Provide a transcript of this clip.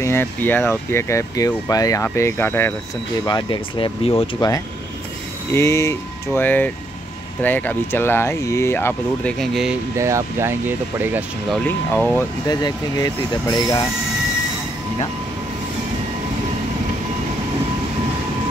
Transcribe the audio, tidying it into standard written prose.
हैं PR और पियर cap के ऊपर यहाँ पे गाटा इरेक्शन के बाद डेक स्लैब भी हो चुका है। ये जो है ट्रैक अभी चल रहा है। ये आप रोड देखेंगे, इधर आप जाएंगे तो पड़ेगा सिंगरौली और इधर देखेंगे तो इधर पड़ेगा बीना।